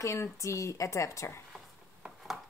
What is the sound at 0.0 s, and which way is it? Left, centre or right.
A woman's voice, left.